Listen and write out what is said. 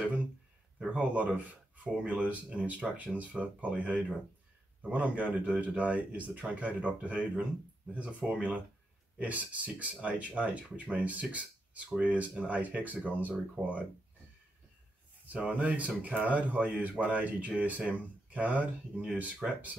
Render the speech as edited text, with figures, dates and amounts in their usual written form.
There are a whole lot of formulas and instructions for polyhedra. The one I'm going to do today is the truncated octahedron. It has a formula S6H8, which means 6 squares and 8 hexagons are required. So I need some card. I use 180 GSM card. You can use scraps.